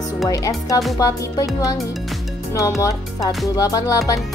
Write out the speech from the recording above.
Sesuai SK Bupati Banyuwangi nomor 188.